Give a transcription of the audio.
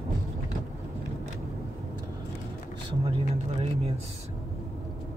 So Marina del Rey means